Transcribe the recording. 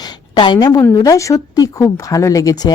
তাই না বন্ধুরা? সত্যি খুব ভালো লেগেছে।